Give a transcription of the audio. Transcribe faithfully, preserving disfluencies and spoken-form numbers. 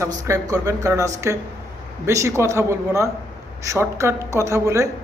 Subscribe করবেন, কারণ আজকে বেশি কথা বলবো না, শর্টকাট কথা বলে।